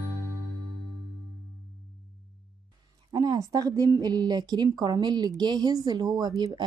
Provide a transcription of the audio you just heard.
أنا هستخدم الكريم كراميل الجاهز اللي هو بيبقى.